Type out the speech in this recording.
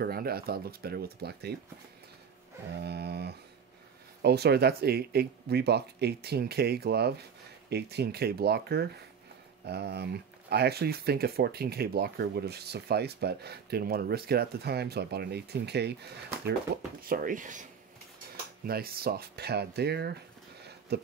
Around it. I thought it looks better with the black tape. Oh, sorry, that's a Reebok 18K glove, 18K blocker. I actually think a 14K blocker would have sufficed, but didn't want to risk it at the time, so I bought an 18K. There, oh, sorry. Nice soft pad there. The